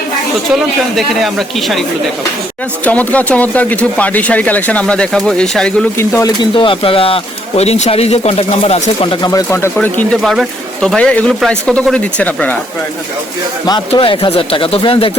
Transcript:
তো চলুন ফ্রেন্ডস, দেখে নিই আমরা কি শাড়িগুলো দেখাবো। Friends, চমৎকার চমৎকার কিছু পার্টি শাড়ি কালেকশন আমরা দেখাবো। এই শাড়িগুলো কিনতে হলে কিন্তু আপনারা ওয়েডিং শাড়ি যে কন্ট্যাক্ট নাম্বার আছে, কন্ট্যাক্ট নাম্বারে কন্ট্যাক্ট করে কিনতে পারবেন। তো ভাইয়া, এগুলো প্রাইস কত করে দিচ্ছেন আপনারা? মাত্র 1000 টাকা। তো ফ্রেন্ডস, দেখতে